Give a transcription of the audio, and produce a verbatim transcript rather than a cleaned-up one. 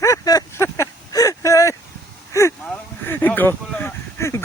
Go.